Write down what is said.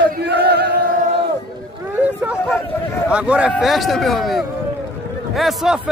Agora é festa, meu amigo. É só festa.